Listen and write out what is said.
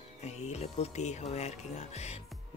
Een heleboel tegenwerkingen.